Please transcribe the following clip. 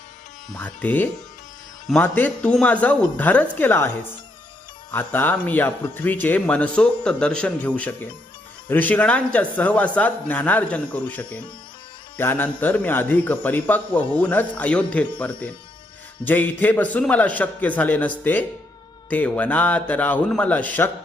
माते, माते, तू माझा उद्धारच केला आहेस. आता मी या पृथ्वीचे मनसोक्त दर्शन घेऊ शकेन, ऋषिगणांच्या सहवासात ज्ञानार्जन करू शकेन. त्यानंतर मी अधिक परिपक्व होऊनच अयोध्येत परतेन. जे इथे बसून मला शक्य झाले नसते, ते वनात राहून मला शक्य.